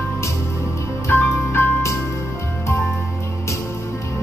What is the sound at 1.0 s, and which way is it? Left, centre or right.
Music, left.